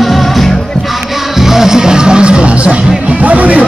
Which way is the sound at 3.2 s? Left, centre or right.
Right.